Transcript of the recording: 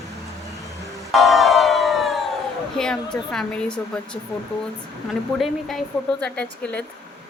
हे आमच्या फॅमिलीसोबतचे फोटोज आणि पुढे मी काही फोटोज अटॅच केलेत.